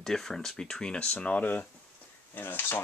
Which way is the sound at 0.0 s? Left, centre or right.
Centre.